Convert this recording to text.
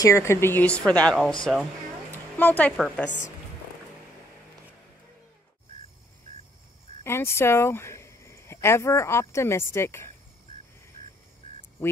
Here could be used for that also. Multi-purpose. And so, ever optimistic, we